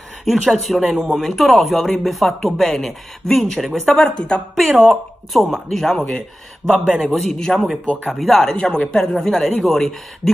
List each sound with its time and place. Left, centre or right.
0.2 s speech: centre
4.6 s speech: centre
7.1 s a man's voice: centre
8.2 s speech: centre
8.5 s a woman's voice: centre
8.9 s speech: centre